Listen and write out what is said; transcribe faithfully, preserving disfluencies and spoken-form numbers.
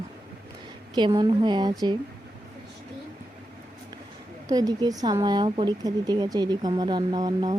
কেমন হয়ে আছে। তো এদিকে সামায়াও পরীক্ষা দিতে গেছে, এদিকে আমার রান্না বান্নাও।